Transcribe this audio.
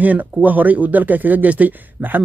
Kuwa horay uu dalka kaga geystay.